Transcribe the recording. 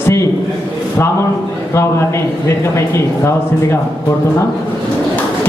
C Ramohan రావు గారిని వేదికపైకి రావాల్సిందిగా కోరుతున్నాం.